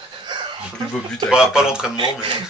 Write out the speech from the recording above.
Le plus beau but. Pas l'entraînement, mais.